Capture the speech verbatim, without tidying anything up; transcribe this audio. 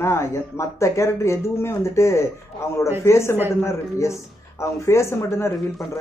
மற்ற கேரக்டர் எதுவுமே வந்துட்டு அவங்களோட ஃபேஸை மட்டும்தான், எஸ், அவங்க ஃபேஸை மட்டும்தான் ரிவீல் பண்ணுறாங்க.